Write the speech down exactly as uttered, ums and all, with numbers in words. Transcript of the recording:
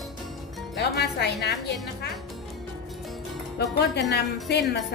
แล้วมาใส่น้ำเย็นนะคะ เราก็จะนำเส้นมา